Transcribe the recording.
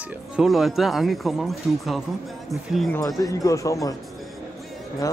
So Leute, angekommen am Flughafen. Wir fliegen heute. Igor, schau mal. Ja.